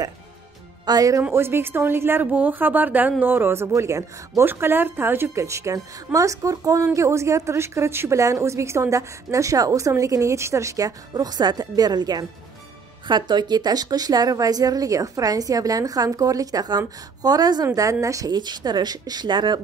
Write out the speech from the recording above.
Ayrim o'zbekistonliklar bu xabardan norozi bo'lgan, boshqalar taajjubga tushgan. Mazkur qonunga o'zgartirish kiritish bilan O'zbekistonda nasha o'simligini yetishtirishga ruxsat berilgan. Hattoki Tashqi ishlar vazirligi Fransiya bilan hamkorlikda ham Xorazmda nasha yetishtirish ishlari.